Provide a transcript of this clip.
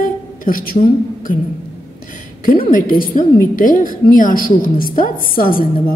Թռչում գնում։ Գնում է, տեսնում մի տեղ մի աշուղ նստած սազ է նվագում։